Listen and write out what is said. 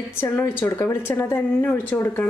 വെളിച്ചെണ്ണ ഒഴിച്ചു കൊടുക്കുക. വെളിച്ചെണ്ണ തന്നെ ഒഴിച്ചു കൊടുക്കണം.